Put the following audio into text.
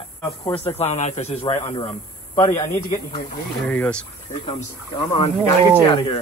Of course, the clown eyefish is right under him. Buddy, I need to get in here. There he goes. Here he comes. Come on, I gotta get you out of here.